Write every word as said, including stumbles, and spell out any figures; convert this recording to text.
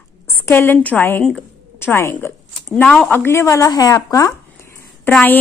Scalene triangle triangle. Now अगले वाला है आपका। ट्रायंगल।